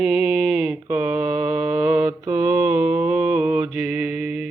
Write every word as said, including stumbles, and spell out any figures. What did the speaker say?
কত যে।